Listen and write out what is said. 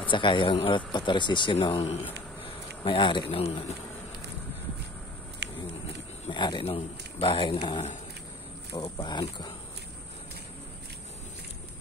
At saka yung authorization ng may-ari ng ano, yung may-ari ng bahay na uupahan ko.